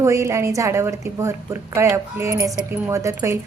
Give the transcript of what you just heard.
होईल आणि झाडावरती भरपूर कळ्या फुले येण्यासाठी मदत होईल.